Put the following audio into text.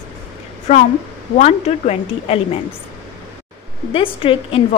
from 1 to 20 elements. This trick involves